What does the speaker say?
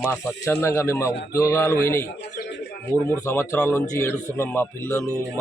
మా స్వచ్ఛందంగా మేము మా ఉద్యోగాలు పోయినాయి. 3 సంవత్సరాల నుంచి ఏడుస్తున్నాం. మా పిల్లలు.